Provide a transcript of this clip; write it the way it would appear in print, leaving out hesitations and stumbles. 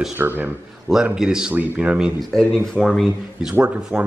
Disturb him. Let him get his sleep, you know what I mean? He's editing for me, he's working for me.